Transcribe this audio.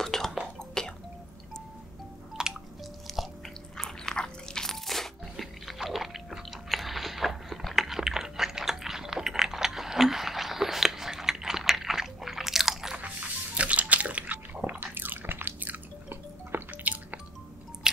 부추 한번 먹어볼게요.